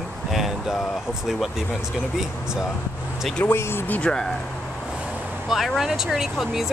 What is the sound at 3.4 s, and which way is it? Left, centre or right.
Speech, left.